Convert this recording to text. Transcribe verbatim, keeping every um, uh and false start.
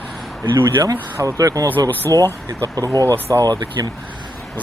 Людям. Але то, як воно заросло, і та пергола стала таким.